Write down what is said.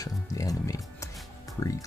The anime.